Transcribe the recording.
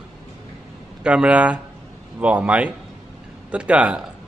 Camera, vỏ máy, tất cả.